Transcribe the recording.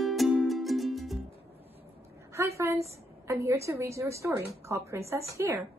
Hi friends, I'm here to read your story called Princess Hair.